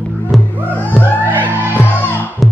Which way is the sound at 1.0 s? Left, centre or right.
Right.